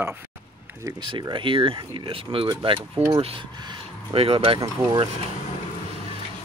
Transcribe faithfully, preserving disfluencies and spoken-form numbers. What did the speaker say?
Off. As you can see right here, you just move it back and forth, wiggle it back and forth.